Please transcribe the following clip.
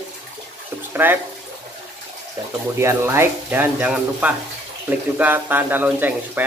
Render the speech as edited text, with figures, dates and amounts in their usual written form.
Subscribe dan kemudian like, dan jangan lupa klik juga tanda lonceng supaya